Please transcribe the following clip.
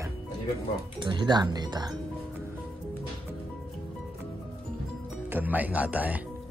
Tun hi dan ni ta. Tun mai ngah ta e.